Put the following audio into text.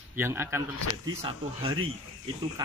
Yang akan terjadi satu hari itu.